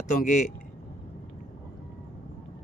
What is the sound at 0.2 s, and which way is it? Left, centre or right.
Speech, left.